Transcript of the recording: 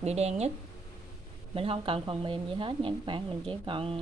Bị đen nhất. Mình không cần phần mềm gì hết nha các bạn, mình chỉ cần.